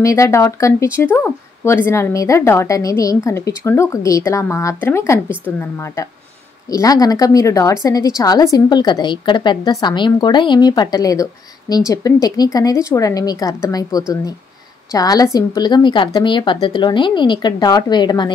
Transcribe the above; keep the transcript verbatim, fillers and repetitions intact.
మీద డాట్ కనిపించదు, ఒరిజినల్ మీద డాట్ అనేది ఏం కనిపించకుండా ఒక గీతలా మాత్రమే కనిపిస్తుంది అనమాట. ఇలా గనక మీరు డాట్స్ అనేది చాలా సింపుల్ కదా, ఇక్కడ పెద్ద సమయం కూడా ఏమీ పట్టలేదు. నేను చెప్పిన టెక్నిక్ అనేది చూడండి, మీకు అర్థమైపోతుంది. చాలా సింపుల్గా మీకు అర్థమయ్యే పద్ధతిలోనే నేను ఇక్కడ డాట్ వేయడం అనేది.